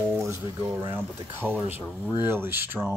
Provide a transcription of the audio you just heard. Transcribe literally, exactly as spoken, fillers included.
As we go around, but the colors are really strong.